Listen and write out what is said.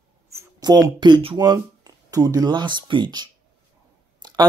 From page 1 to the last page. And